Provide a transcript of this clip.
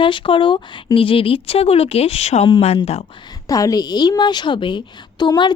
করো, নিজের ইচ্ছাগুলোকে সম্মান দাও, তাহলে এই মাস হবে তোমার।